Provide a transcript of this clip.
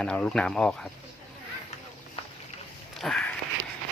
เอาลูกน้ำออกครับ